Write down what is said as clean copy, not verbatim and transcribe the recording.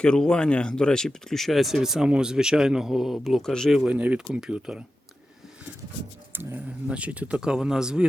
Керування, до речі, підключається від самого звичайного блока живлення від комп'ютера. Значить, отака вона з виду.